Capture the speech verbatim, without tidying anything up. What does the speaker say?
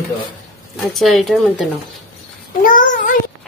আচ্ছা, এটার মধ্যে নাও।